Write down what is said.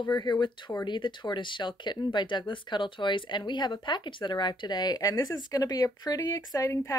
Over here with Tortie, the Tortoiseshell Kitten by Douglas Cuddle Toys, and we have a package that arrived today, and this is going to be a pretty exciting package.